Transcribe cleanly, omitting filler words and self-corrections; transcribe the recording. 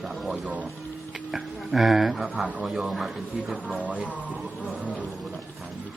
จากอย. อ่า นะครับผ่านอย.มาเป็นที่เรียบร้อยเราให้ดูหลักฐาน